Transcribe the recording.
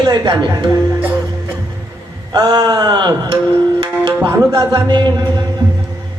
केलंय त्याने. भानुदासाने.